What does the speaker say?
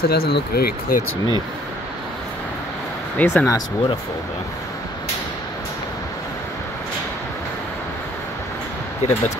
It doesn't look very clear to me. There's a nice waterfall though. Get a bit